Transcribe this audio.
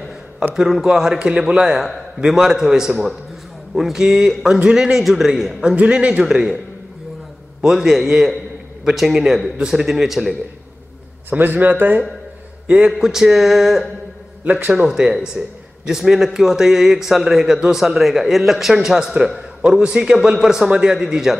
अब फिर उनको आहार के लिए बुलाया, बीमार थे वैसे बहुत, उनकी अंजुली नहीं जुड़ रही है, अंजुली नहीं जुड़ रही है, बोल दिया ये बचेंगे नहीं अभी, दूसरे दिन वे चले गए। समझ में आता है? ये कुछ लक्षण होते हैं इसे, जिसमें नक्की होता है ये 1 साल रहेगा, 2 साल रहेगा, ये लक्षण शास्त्र, और उसी के बल पर समाधि आदि दी जाती।